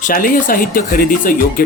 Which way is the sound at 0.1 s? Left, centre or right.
Left.